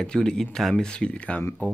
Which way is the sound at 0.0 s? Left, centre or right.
Centre.